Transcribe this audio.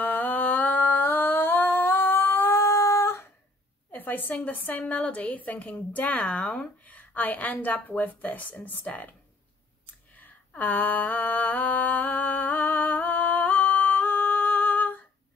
If I sing the same melody thinking down, I end up with this instead.